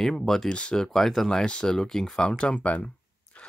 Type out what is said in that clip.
But it's quite a nice looking fountain pen.